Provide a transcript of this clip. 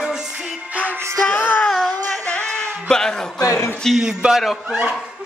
Si tak stále ne. Baroko. Perutí baroko.